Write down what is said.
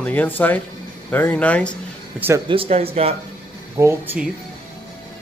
On the inside, very nice, except this guy's got gold teeth.